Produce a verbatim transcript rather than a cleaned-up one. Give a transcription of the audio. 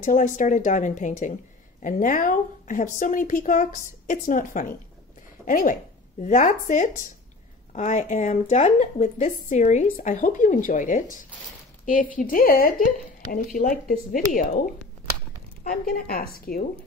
Until I started diamond painting. And now I have so many peacocks, it's not funny. Anyway, that's it. I am done with this series. I hope you enjoyed it. If you did, and if you liked this video, I'm gonna ask you